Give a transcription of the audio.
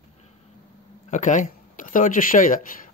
Okay, I thought I'd just show you that.